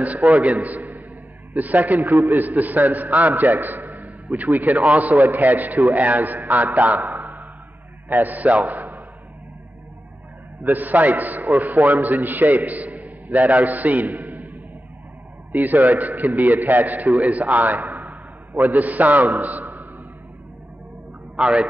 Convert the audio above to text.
Organs. The second group is the sense objects, which we can also attach to as atta, as self. The sights or forms and shapes that are seen, these can be attached to as I. Or the sounds are